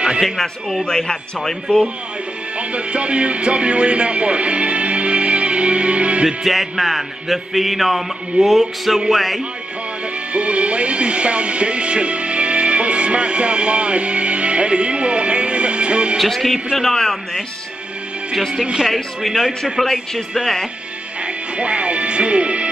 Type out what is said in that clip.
I think that's all they had time for. On the WWE Network. The dead man, the Phenom, walks away. Icon who laid the foundation for SmackDown Live, and he will aim to just keeping an eye on this, just in case. We know Triple H is there. At Crown Jewel.